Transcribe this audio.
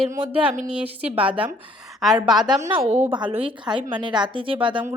এর মধ্যে আমি নিয়ে এসেছি বাদাম। আর বাদাম না ও ভালোই খায়, মানে রাতে যে বাদামগুলো।